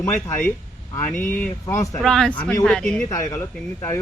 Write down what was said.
सुरमई थाळी आणि प्रॉन्स थाळी. आम्ही Prawns पण भारी एवढे तिन्ही थाळी खालो, तिन्ही थाळी.